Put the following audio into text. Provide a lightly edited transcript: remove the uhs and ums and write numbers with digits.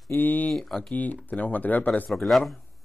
Y aquí tenemos material para estroquelar.